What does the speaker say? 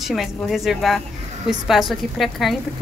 Mas vou reservar o espaço aqui pra carne, porque